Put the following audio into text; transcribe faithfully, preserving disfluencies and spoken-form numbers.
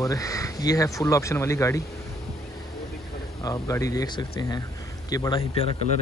और ये है फुल ऑप्शन वाली गाड़ी, आप गाड़ी देख सकते हैं कि बड़ा ही प्यारा कलर।